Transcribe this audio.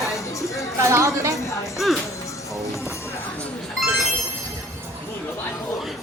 나 나와도 돼? 응.